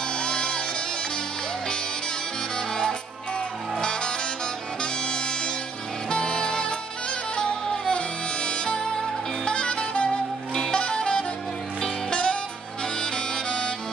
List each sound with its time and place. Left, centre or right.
0.1 s music: left
2.7 s music: left
10.7 s saxophone: left
12.1 s music: left
13.0 s music: left